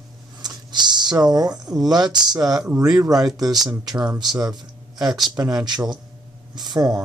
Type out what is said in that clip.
So let's rewrite this in terms of exponential form.